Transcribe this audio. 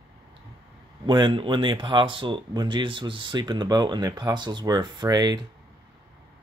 When Jesus was asleep in the boat and the apostles were afraid,